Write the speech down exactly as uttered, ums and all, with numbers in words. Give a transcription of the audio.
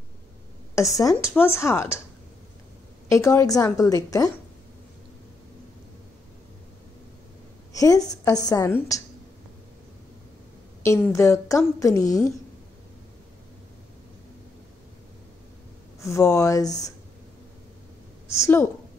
Ascent was hard. एक और example देखते हैं। His ascent in the company was slow.